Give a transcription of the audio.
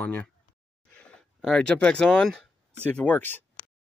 On you. All right, jump back's on. See if it works.